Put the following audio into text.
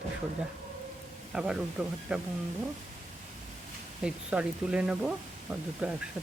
সোজা। আবার উল্টো ঘরটা বুনবো, এই সরি তুলে নেব, দুটো একসাথে।